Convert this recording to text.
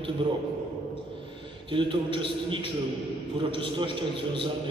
Roku, kiedy to uczestniczył w uroczystościach związanych